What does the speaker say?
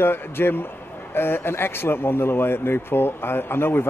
Jim, an excellent 1-0 away at Newport. I know we've